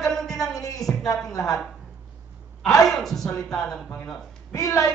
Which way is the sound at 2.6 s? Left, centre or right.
Centre.